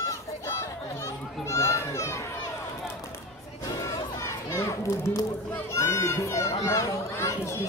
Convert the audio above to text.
I want you to do it. I want you to do all the stuff.